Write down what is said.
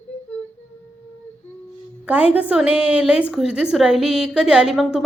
काय ग सोने, लईच खुश दिसू राहिली. कधी आली मग तू?